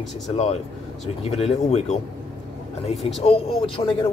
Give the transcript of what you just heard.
It's alive. So we can give it a little wiggle, and he thinks, oh, it's trying to get away.